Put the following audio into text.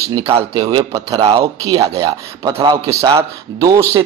निकालते हुए पथराव किया गया। पथराव के साथ 2 से